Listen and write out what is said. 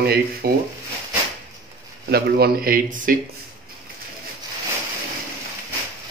84 1186.